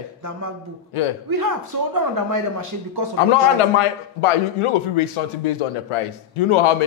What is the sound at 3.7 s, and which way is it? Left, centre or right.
A man's voice, left.